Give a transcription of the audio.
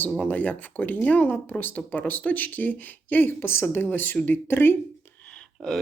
Як вкоріняла, просто паросточки. Я їх посадила сюди три.